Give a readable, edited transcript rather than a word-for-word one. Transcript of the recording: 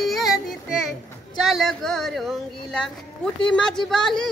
দিতে চল গো রঙ্গিলা, পুঁটি মাছ বালি।